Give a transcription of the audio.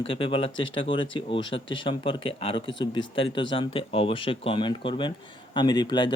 সংক্ষেপে বলার চেষ্টা করেছি। ঔষধটি সম্পর্কে আরও কিছু বিস্তারিত জানতে অবশ্যই কমেন্ট করবেন, আমি রিপ্লাই।